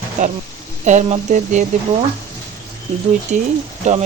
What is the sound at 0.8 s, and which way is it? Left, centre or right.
Speech, right.